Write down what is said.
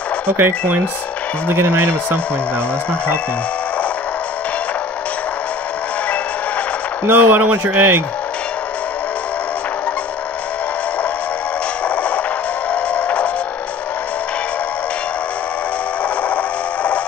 Okay, coins. I'll have to get an item at some point, though. That's not helping. No, I don't want your egg.